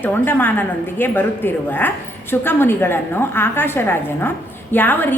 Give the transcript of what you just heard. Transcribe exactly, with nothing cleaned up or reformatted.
ತೋಂಡಮಾನನೊಂದಿಗೆ ಬರುತ್ತಿರುವ ಶುಕಮುನಿಗಳನ್ನು ಆಕಾಶರಾಜನು ಯಾವ.